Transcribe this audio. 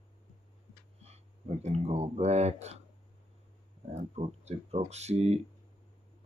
We can go back and put the proxy.